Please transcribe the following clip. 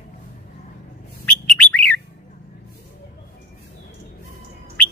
(no speech)